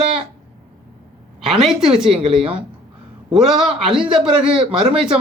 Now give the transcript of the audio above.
அனைத்து விஷயங்களையும் உலகம் அழிந்த பிறகு மறுமை.